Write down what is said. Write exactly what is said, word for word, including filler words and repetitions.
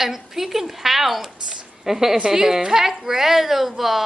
Um, Pecan Pounce. Two pack Razzle Ball.